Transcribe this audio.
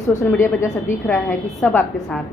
Social media पर जैसा दिख रहा है कि सब आपके साथ।